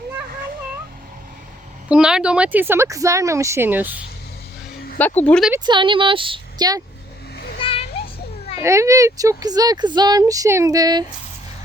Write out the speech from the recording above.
Bunlar domates ama kızarmamış henüz. Bak burada bir tane var. Gel. Kızarmış mı? Evet, çok güzel kızarmış hem de.